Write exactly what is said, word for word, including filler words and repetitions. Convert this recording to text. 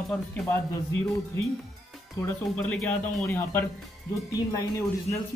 पर उसके बाद जीरो थ्री थोड़ा सा ऊपर लेके आता हूँ और यहाँ पर जो तीन लाइनें ओरिजिनल्स।